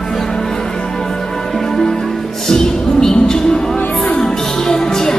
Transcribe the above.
西湖明珠自天降。